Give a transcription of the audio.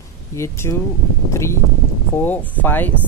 ये 2 3 4 5।